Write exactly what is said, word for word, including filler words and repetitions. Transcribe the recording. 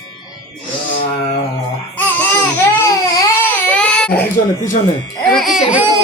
পিছনে পিছনে। এবার পিছে, এবার পিছে।